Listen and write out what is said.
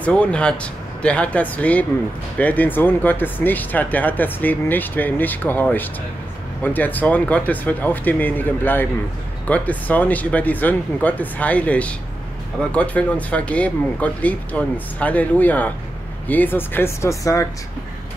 Sohn hat, der hat das Leben. Wer den Sohn Gottes nicht hat, der hat das Leben nicht, wer ihm nicht gehorcht. Und der Zorn Gottes wird auf demjenigen bleiben. Gott ist zornig über die Sünden, Gott ist heilig. Aber Gott will uns vergeben, Gott liebt uns. Halleluja. Jesus Christus sagt,